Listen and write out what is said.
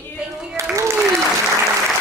Thank you.